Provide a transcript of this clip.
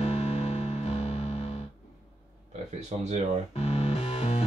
But if it's on 0,